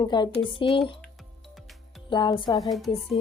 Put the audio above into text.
খাইতেছি, লাল চা খাইতেছি।